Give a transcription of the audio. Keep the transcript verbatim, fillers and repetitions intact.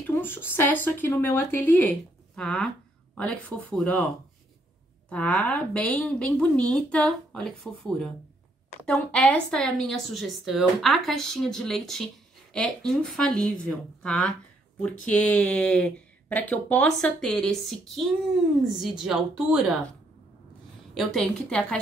Um sucesso aqui no meu ateliê, tá? Olha que fofura, ó. Tá? Bem, bem bonita. Olha que fofura. Então, esta é a minha sugestão. A caixinha de leite é infalível, tá? Porque para que eu possa ter esse quinze de altura, eu tenho que ter a caixinha.